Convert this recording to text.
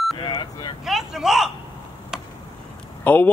Yeah, that's there. Get him up! 0-1.